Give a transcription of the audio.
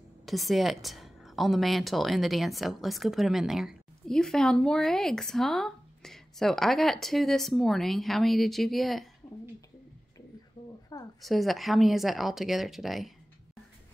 To sit on the mantle in the den. So let's go put them in there. You found more eggs, huh? So I got 2 this morning. How many did you get? 1, 2, 3, 4, 5. So is that how many is that all together today?